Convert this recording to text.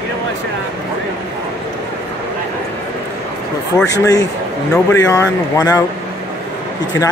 Unfortunately, nobody on, one out. He cannot.